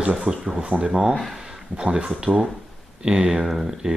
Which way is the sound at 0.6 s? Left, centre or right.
Right.